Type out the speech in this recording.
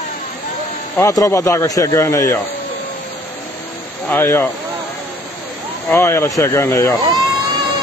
Ó a tromba d'água chegando aí, ó. Aí, ó. Ó ela chegando aí, ó.